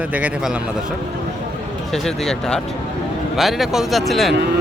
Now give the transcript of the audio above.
দেখাইতে পারলাম না দর্শক, শেষের দিকে একটা হাট। ভাইয়ের এটা কত চাচ্ছিলেন?